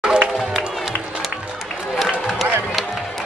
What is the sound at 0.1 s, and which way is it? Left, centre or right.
Music, centre.